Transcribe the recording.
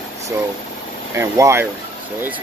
So, and wiring. So it's